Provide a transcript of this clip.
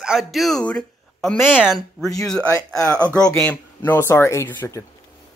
A dude, a man, reviews a girl game. No, sorry, age restricted.